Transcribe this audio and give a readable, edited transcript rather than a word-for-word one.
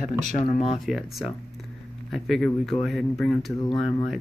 Haven't shown them off yet, so I figured we'd go ahead and bring them to the limelight.